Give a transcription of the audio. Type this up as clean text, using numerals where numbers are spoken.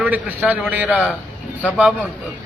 ಕೃಷ್ಣರಾಜ ಒಡೆಯರ ಸಭಾ.